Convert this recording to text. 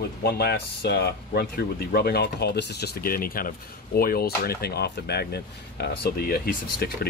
With one last run through with the rubbing alcohol. This is just to get any kind of oils or anything off the magnet, so the adhesive sticks pretty